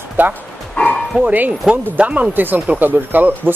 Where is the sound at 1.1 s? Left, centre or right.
Right.